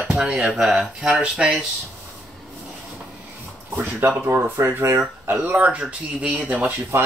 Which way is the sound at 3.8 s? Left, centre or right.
Right.